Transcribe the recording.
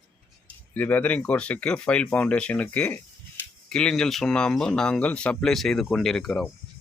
இது weathering கோர்ஸுக்கு, file ஃபவுண்டேஷனுக்கு கிளிஞ்சல் சுண்ணாம்பு நாங்கள் சப்ளை செய்து கொண்டிருக்கிறோம்.